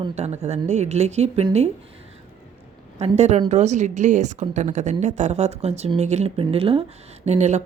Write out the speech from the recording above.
ఉంటాను కదండి ఇడ్లీకి పిండి, అంటే 2 రోజులు ఇడ్లీ వేసుకుంటాను కదండి. ఆ తర్వాత కొంచెం మిగిలిన పిండిలో నేను ఇలా.